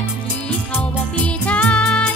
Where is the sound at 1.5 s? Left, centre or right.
Left.